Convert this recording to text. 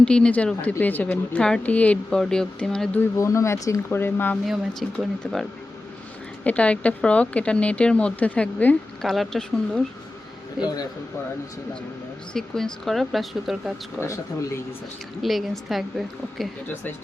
Teenager অবধি পেয়ে যাবেন, 38 বডি অবধি, মানে দুই বোনও ম্যাচিং করে, মামিও ম্যাচিং করে নিতে পারবে। এটা একটা ফ্রক, এটা নেটের মধ্যে থাকবে, কালারটা সুন্দর, সিকোয়েন্স করা প্লাস সুতোর কাজ করা, লেগিংস থাকবে। ওকে।